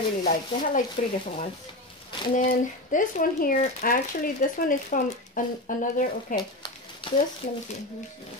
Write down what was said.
Really like. They had like three different ones. And then this one here, actually this one is from another, okay. This, let me see.